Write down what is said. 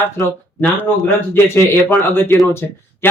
શાસ્ત્ર નામનો ગ્રંથ જે છે એ પણ અગત્યનો છે.